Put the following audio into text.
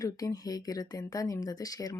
Routine ಹೇಗಿರುತ್ತೆ ಅಂತ ನಿಮ್ಮ ಜೊತೆ ಶೇರ್.